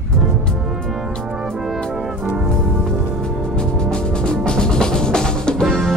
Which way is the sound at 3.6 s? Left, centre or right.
Centre.